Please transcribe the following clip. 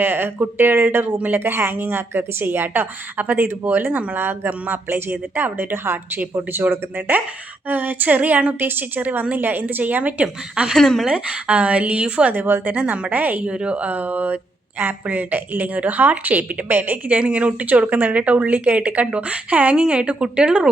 കുട്ടികളുടെ റൂമിലൊക്കെ ഹാങ്ങിങ് ആക്കുകയൊക്കെ ചെയ്യാം കേട്ടോ. അപ്പോൾ അത് ഇതുപോലെ നമ്മൾ ആ ഗം അപ്ലൈ ചെയ്തിട്ട് അവിടെ ഒരു ഹാർട്ട് ഷേപ്പ് ഒട്ടിച്ച് കൊടുക്കുന്നുണ്ട്. ചെറിയാണ് ഉദ്ദേശിച്ചത്, ചെറി വന്നില്ല, എന്ത് ചെയ്യാൻ പറ്റും. അപ്പോൾ നമ്മൾ ലീഫും അതേപോലെ തന്നെ നമ്മുടെ ഈ ഒരു ആപ്പിളിന്റെ ഇല്ലെങ്കിൽ ഒരു ഹാർട്ട് ഷേപ്പിന്റെ മേലേക്ക് ഞാനിങ്ങനെ ഒട്ടിച്ചു കൊടുക്കുന്നുണ്ട് കേട്ടോ. ഉള്ളിക്കായിട്ട് കണ്ടു, ഹാങ്ങിങ് ആയിട്ട് കുട്ടികളുടെ.